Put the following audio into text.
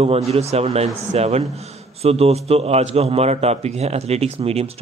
10797। सो दोस्तों, आज का हमारा टॉपिक है एथलेटिक्स मीडियम।